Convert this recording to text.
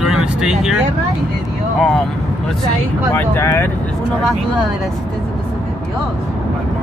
We're gonna stay here. Let's see. My dad is Uno más duda de la existencia entonces de Dios. My mom.